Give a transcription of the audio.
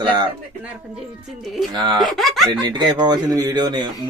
నరకం చూపించింది. 2ంటికి అయిపోవాల్సింది వీడియోని.